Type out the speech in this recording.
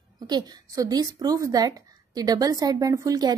Okay, so this proves that the double sideband full carrier.